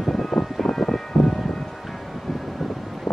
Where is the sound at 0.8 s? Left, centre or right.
Centre.